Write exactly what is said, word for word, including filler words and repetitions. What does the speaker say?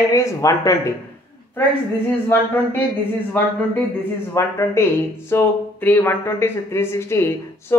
Is one twenty. Friends, this is one twenty, this is one twenty, this is one twenty. So three one twenty, so three sixty. So.